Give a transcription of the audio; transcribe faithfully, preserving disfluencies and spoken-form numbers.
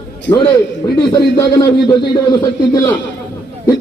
ನೋಡಿ, ಬ್ರಿಟಿಷರು ಇದ್ದಾಗ ನಾವು ಈ ಧ್ವಜ ಇಡುವುದು ಶಕ್ತಿ ಇದ್ದಿಲ್ಲ.